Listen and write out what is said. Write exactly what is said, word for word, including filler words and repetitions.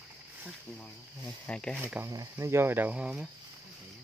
Hai cái hai con nó vô đầu hôm á.